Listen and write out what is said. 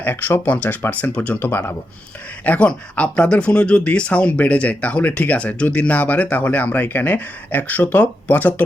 150% পর্যন্ত বাড়াবো। এখন আপনাদের ফোনে যদি সাউন্ড বেড়ে যায় তাহলে ঠিক আছে, যদি না বাড়ে তাহলে আমরা এখানে 175।